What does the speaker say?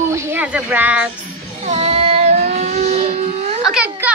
He has a wrap. Okay, go.